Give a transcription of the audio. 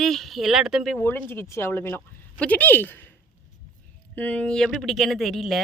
எல்லா இடத்தையும் போய் ஒளிஞ்சிக்கிச்சு அவ்வளோ மீனும். புச்சுட்டி எப்படி பிடிக்கன்னு தெரியல.